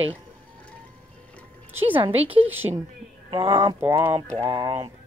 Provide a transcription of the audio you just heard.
She's on vacation. Womp, womp, womp.